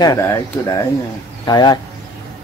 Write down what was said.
Cứ để nha. Trời ơi.